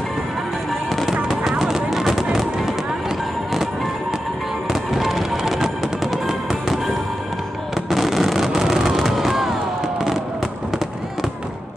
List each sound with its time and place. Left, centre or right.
1.6 s a sound: centre
4.9 s music: centre
7.7 s fireworks: centre